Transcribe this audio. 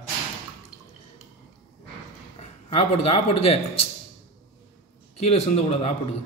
ஆ போட்டுக்க, ஆ போட்டுக்க, கீழே சிந்தக்கூடாது, ஆ போட்டுக்க.